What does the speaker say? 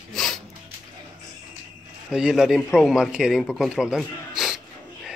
Jag gillar din pro-markering på kontrollen.